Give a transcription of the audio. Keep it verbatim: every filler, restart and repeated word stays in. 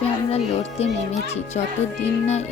আমরা লড়তে নেমেছি, যতদিন না।